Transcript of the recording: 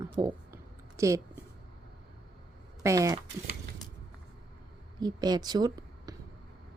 6 7 8มี8ชุด